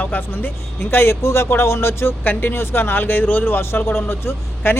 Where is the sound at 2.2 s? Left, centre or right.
Left.